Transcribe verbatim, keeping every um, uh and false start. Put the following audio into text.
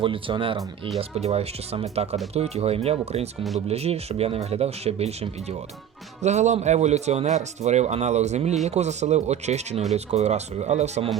Еволюціонером, і я сподіваюся, що саме так адаптують його ім'я в українському дубляжі, щоб я не виглядав ще більшим ідіотом. Загалом еволюціонер створив аналог Землі, яку заселив очищеною людською расою, але в самому